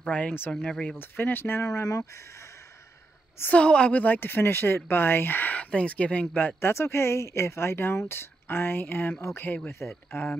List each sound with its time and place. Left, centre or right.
0.0 s speech: left
0.9 s speech: left
1.6 s speech: left
3.5 s speech: centre
6.6 s speech: left